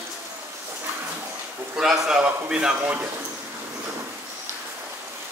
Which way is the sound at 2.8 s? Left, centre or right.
Right.